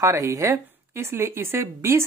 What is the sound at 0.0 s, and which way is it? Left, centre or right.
Speech, right.